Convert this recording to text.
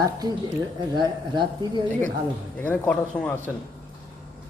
রাত্রিরে হইলে ভালো হয়। এখানে কটার সময় আসছেন?